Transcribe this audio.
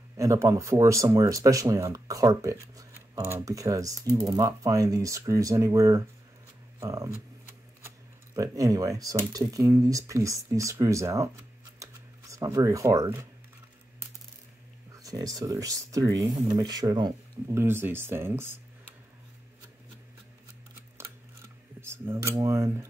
end up on the floor somewhere, especially on carpet, because you will not find these screws anywhere. But anyway, so I'm taking these screws out. It's not very hard. Okay, so there's three. I'm gonna make sure I don't lose these things. Here's another one.